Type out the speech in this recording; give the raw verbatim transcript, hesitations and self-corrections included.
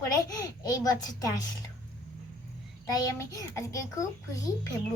করে এই বছরটা আসলো, তাই আমি আজকে খুব খুশি। ফেব্রুয়ারি।